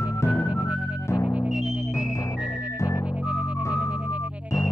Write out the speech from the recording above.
(no speech)